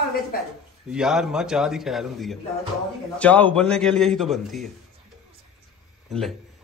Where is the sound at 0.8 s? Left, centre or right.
Centre.